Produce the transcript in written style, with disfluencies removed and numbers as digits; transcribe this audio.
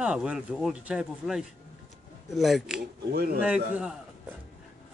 Ah, well, the old type of life. Like? When was Like that?